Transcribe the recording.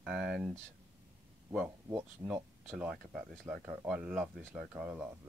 And well, what's not to like about this loco? I love this loco. I love